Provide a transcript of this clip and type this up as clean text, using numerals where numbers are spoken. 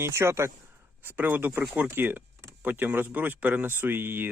Нічого так. З приводу прикурки потім розберусь, перенесу її.